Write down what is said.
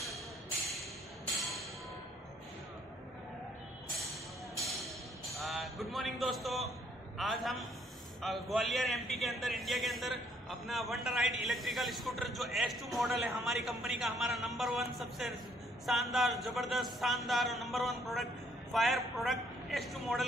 Good morning दोस्तों, आज हम ग्वालियर एमपी के अंदर, इंडिया के अंदर अपना wonder ride electrical scooter जो S2 model है हमारी कंपनी का, हमारा नंबर 1 सबसे शानदार, जबरदस्त, शानदार और number 1 product fire product S2 model।